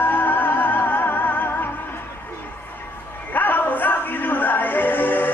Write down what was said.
Kawasaki.